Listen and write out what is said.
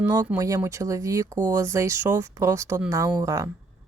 Моєму чоловіку зайшов просто на ура.